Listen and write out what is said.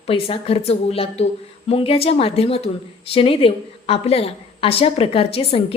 पैसा खर्च होऊ लागतो. मुंग्याच्या माध्यमातून शनिदेव आपल्याला अशा प्रकारचे संकेत.